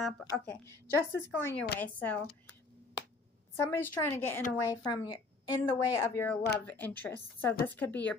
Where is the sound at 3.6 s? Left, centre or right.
Centre.